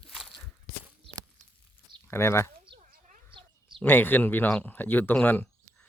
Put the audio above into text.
อะไรนะ ไม่ขึ้นพี่น้อง อยู่ตรงนั้น